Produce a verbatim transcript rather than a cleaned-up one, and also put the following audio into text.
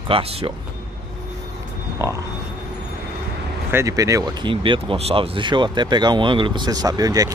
Cássio. Ó. Rede Pneu aqui em Bento Gonçalves. Deixa eu até pegar um ângulo pra você saber onde é que